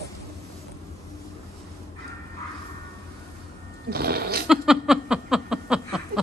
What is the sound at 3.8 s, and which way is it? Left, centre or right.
Goat, right.